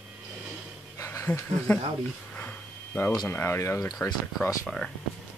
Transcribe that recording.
That was an Audi. That wasn't an Audi, that was a Chrysler Crossfire.